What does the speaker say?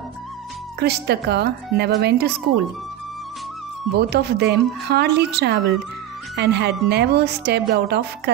Krishtaka never went to school. Both of them hardly traveled and had never stepped out of